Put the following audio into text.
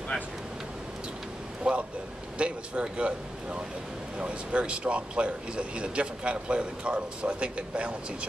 Last year. Well, David's very good, you know, and, he's a very strong player. He's a different kind of player than Carlos, so I think they balance each